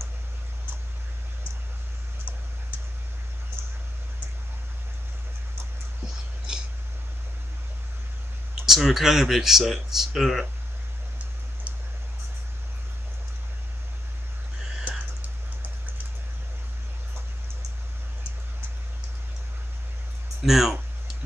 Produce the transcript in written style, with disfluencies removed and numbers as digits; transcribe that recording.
So it kind of makes sense. Now,